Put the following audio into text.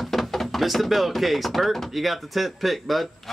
Mr. Bill Case. Bert, you got the 10th pick, bud.